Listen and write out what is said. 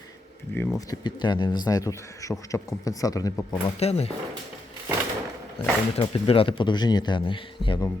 Підвів муфти під тени. Не знаю тут, що хоча б компенсатор не попав на тени. Я думаю, треба підбирати по довжині тени. Ні, ну.